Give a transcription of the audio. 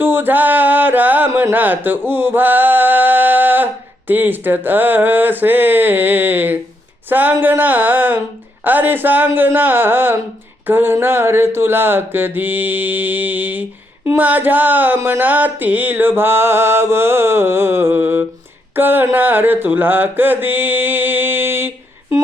तुझा रामनाथ उभा तिष्ठत असे. सांगना, अरे सांगना, कळणार तुला कधी माझ्या मनातील भाव, कळणार तुला कधी?